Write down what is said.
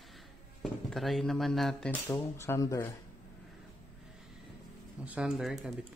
Try naman natin tong sander. Yung sander, kabit.